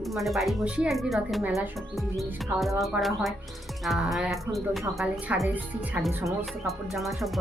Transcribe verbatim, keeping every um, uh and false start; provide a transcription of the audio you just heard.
মানে বাড়ি বসেই আর কি রথের মেলা সব কিছু জিনিস খাওয়া দাওয়া করা হয়। আর এখন তো সকালে ছাদে এসেছি, ছাদে সমস্ত কাপড় জামা সব।